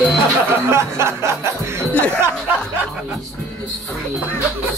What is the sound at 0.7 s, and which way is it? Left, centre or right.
Music, right.